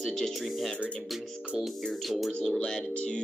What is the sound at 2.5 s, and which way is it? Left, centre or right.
Speech, centre.